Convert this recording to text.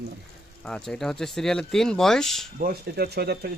আচ্ছা, এটা হচ্ছে সিরিয়ালের 3, বয়স? বয়স এটা 6 দাঁত থেকে।